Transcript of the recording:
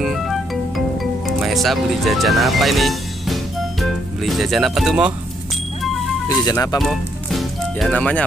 Maesa beli jajan apa ini? Beli jajan apa tuh, Mo? Itu jajan apa, Mo? Ya namanya